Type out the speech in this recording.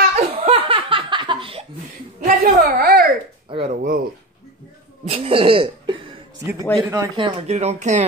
That don't hurt. I got a welt. Just get it on camera. Get it on camera.